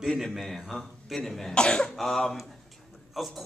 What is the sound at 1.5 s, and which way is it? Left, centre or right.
Speech, centre.